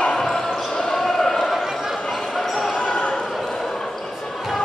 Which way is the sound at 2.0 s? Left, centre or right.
Centre.